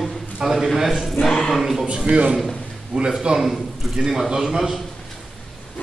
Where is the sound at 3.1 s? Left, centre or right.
Centre.